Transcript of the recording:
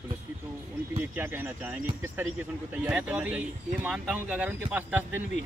Police की, तो उनके लिए क्या कहना चाहेंगे, किस तरीके से उनको तैयारी करना मैं तो अभी चाहिए? ये मानता हूँ कि अगर उनके पास 10 दिन भी।